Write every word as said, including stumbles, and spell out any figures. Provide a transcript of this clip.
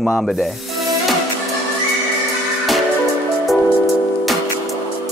Mamba Day.